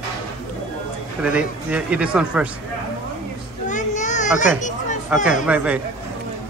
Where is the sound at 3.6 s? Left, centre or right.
Left.